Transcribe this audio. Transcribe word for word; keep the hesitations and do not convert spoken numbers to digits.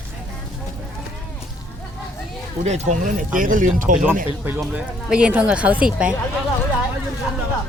กูได้ธงแล้วเนี่ยเจ๊ก็ลืมธงแล้วเนี่ย ไปร่วมไปร่วมด้วย ไปยืนทงกับเขาสิไป